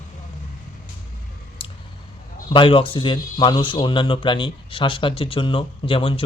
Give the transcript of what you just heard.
বায়ুর অক্সিজেন মানুষ ও অন্যান্য প্রাণী শ্বাসকার্যের জন্য যেমন।